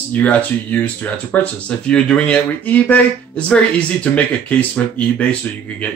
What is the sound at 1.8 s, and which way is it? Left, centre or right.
Speech, centre.